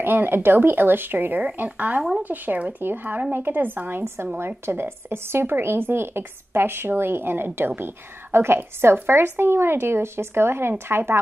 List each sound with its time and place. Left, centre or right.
0.0 s speech: right
4.4 s speech: right